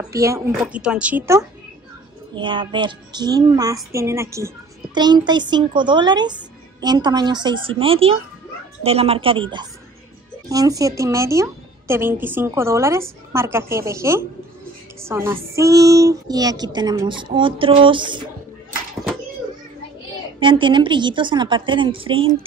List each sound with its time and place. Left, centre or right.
0.1 s a woman's voice: centre
20.3 s a woman's voice: centre